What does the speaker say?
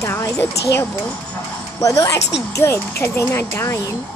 Die. They're terrible. Well, they're actually good because they're not dying.